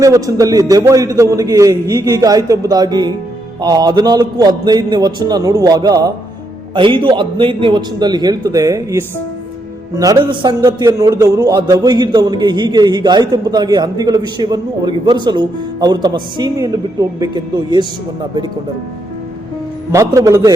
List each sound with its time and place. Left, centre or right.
0.0 s a man's voice: centre
19.9 s a man's voice: centre